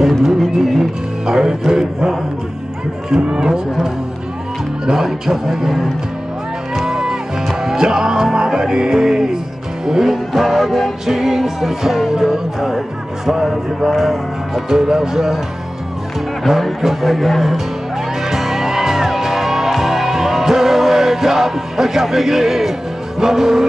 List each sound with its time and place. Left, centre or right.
0.6 s speech: centre
6.9 s music: centre
9.8 s speech: centre
16.4 s speech: centre
18.3 s music: centre